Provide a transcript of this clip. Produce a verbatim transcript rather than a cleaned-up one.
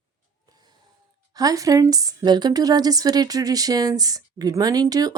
Hi friends, welcome to Rajeswari Traditions. Good morning to.